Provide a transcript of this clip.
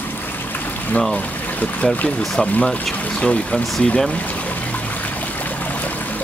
Now, the terrapins are submerged, so you can't see them.